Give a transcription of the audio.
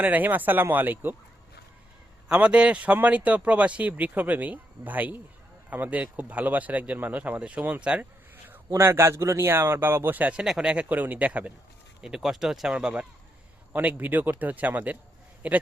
রাহিম, আসসালামু আলাইকুম। আমাদের সম্মানিত প্রবাসী বৃক্ষপ্রেমী ভাই, আমাদের খুব ভালোবাসার একজন মানুষ, আমাদের সুমন স্যার, ওনার গাছগুলো নিয়ে আমার বাবা বসে আছেন। এখন এক এক করে উনি দেখাবেন। একটু কষ্ট হচ্ছে আমার বাবার, অনেক ভিডিও করতে হচ্ছে আমাদের। এটা।